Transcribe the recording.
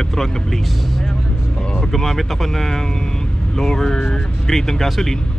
Petron na Blaze. Oo. Pag gumamit ako ng lower grade ng gasoline,